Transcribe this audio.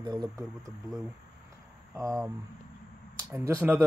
That'll look good with the blue. And just another